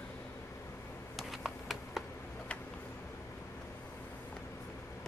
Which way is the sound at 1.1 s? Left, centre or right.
Centre.